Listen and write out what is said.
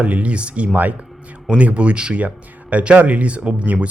Ліз і Майк. У них болить шия. Чарлі, Ліз обнімуться.